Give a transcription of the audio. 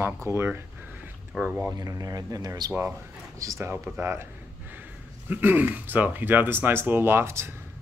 Swamp cooler or a wall unit in there as well, just to help with that. So you do have this nice little loft.